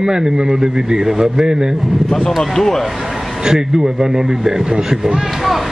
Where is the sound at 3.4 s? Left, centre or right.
Right.